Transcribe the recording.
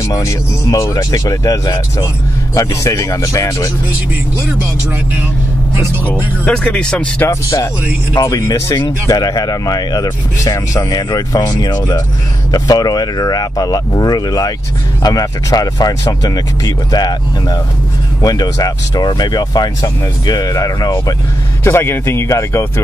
Mode, I think what it does that, so might be saving on the bandwidth. Are busy being glitterbugs right now. That's cool. There's gonna be some stuff that I'll be missing that I had on my other Samsung Android phone. You know, the photo editor app I really liked. I'm gonna have to try to find something to compete with that in the Windows App Store. Maybe I'll find something that's good. I don't know, but just like anything, you got to go through.